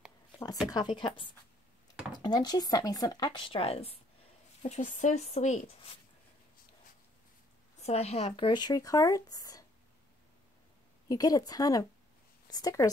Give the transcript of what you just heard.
Lots of coffee cups. And then she sent me some extras, which was so sweet. So I have grocery carts. You get a ton of stickers.